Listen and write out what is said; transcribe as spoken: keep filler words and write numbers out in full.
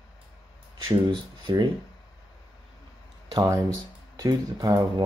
Choose three times two to the power of